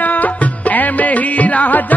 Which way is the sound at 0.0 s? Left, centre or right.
Left.